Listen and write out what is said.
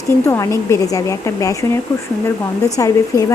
কিন্তু অনেক বেড়ে যাবে। একটা বেসনের খুব সুন্দর গন্ধ ছাড়বে, ফ্লেভার।